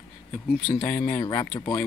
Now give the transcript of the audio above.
The Hoops and Dynaman and Raptor Boy.